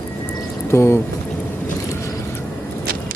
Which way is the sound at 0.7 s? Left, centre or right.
Left.